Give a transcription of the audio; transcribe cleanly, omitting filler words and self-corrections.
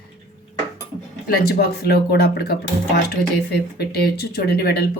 Lunch బాక్స్లో కూడా అప్పటికప్పుడు ఫాస్ట్గా చేసే పెట్టేయచ్చు. చూడండి, వెడల్పు.